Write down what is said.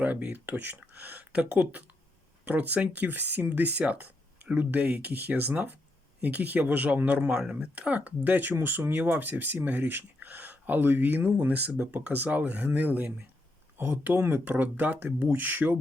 Бессарабії точно. Так от, процентів 70 людей, яких я знав, яких я вважав нормальними, так, дечому сумнівався, всі ми грішні. Але війну вони себе показали гнилими, готовими продати будь-що.